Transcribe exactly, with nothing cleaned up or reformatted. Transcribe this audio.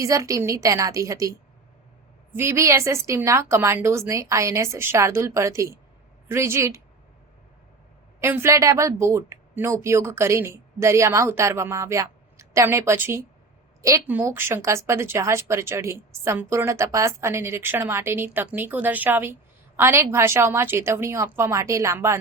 Seizure ટીમની તૈનાતી હતી. વીબીએસએસ ટીમના કમાન્ડોઝને આઈએનએસ શાર્દુલ પરથી રિજિડ ઇન્ફ્લેટેબલ બોટનો ઉપયોગ કરીને દરિયામાં ઉતારવામાં આવ્યા. તેમણે પછી એક મોક શંકાસ્પદ જહાજ પર ચઢી સંપૂર્ણ તપાસ અને નિરીક્ષણ માટેની તકનીકો દર્શાવી. અનેક ભાષાઓમાં ચેતવણીઓ આપવા માટે લાંબા.